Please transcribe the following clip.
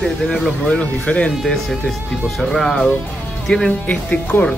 De tener los modelos diferentes, este es tipo cerrado, tienen este corte.